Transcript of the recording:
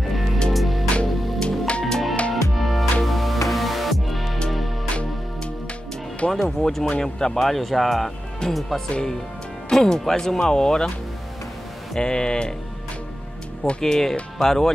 Quando eu vou de manhã para o trabalho, eu já passei quase uma hora, porque parou.